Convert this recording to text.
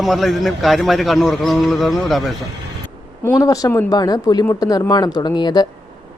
ഇതിന് കാര്യമായിട്ട് കണ്ണു തുറക്കണമെന്നുള്ളതാണ് ഒരു അപേക്ഷ. 3 വർഷം മുൻപാണ് പുലിമുട്ട് നിർമ്മാണം തുടങ്ങിയത്.